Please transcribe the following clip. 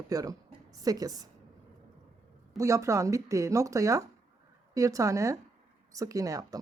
Yapıyorum. 8. Bu yaprağın bittiği noktaya bir tane sık iğne yaptım.